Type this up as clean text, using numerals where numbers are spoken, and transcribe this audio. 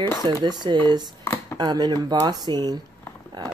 So this is an embossing